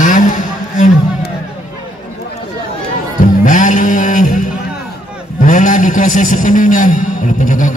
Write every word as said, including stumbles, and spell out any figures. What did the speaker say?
Kembali bola dikuasai sepenuhnya oleh penjaga.